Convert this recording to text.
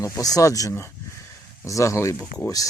Посаджено заглибоко. Ось.